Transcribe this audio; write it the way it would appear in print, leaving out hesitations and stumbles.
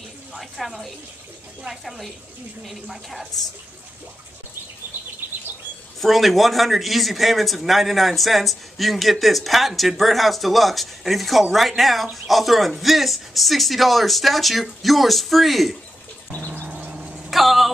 My family, meaning my cats. For only 100 easy payments of 99 cents, you can get this patented Birdhouse Deluxe, and if you call right now, I'll throw in this $60 statue, yours free. Call.